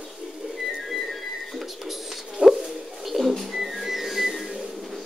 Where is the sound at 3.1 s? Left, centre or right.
Centre.